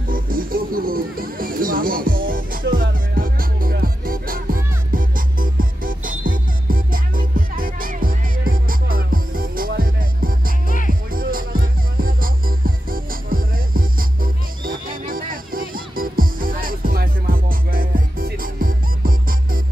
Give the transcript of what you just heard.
Rico Philo Remix.